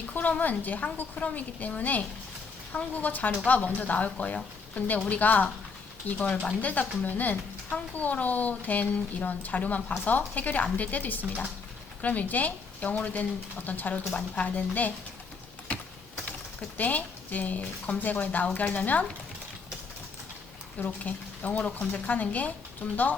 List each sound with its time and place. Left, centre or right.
0.1 s a woman's voice: left
6.6 s a woman's voice: left
15.7 s typing: left
16.7 s a woman's voice: left
20.7 s speech: left
21.6 s a woman's voice: left